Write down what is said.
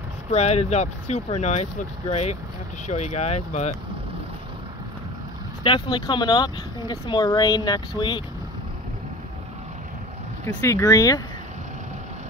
Spread is up super nice, looks great. I have to show you guys, but it's definitely coming up. We can get some more rain next week. You can see green.